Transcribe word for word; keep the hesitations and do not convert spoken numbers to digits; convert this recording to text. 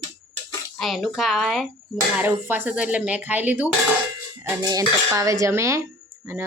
આ એનું ખાવા હે. હું મારો ઉપવાસ હતો એટલે મેં ખાઈ લીધું અને એના પપ્પા હવે જમે અને.